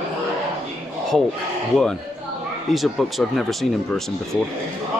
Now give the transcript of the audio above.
Hulk 1. These are books I've never seen in person before.